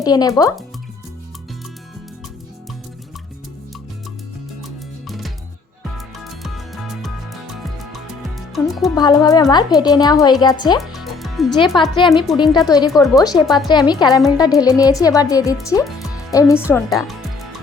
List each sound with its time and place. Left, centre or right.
0.0 s speech: centre
5.0 s music: centre
8.5 s speech: centre
9.0 s speech: centre
10.8 s music: centre
11.7 s a woman's voice: left
12.1 s speech: centre
12.5 s speech: centre